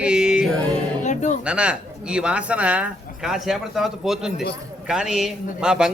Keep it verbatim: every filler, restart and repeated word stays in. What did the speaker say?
నాన్న, ఈ వాసన కాసేపటి తర్వాత పోతుంది, కానీ మా బంగారు.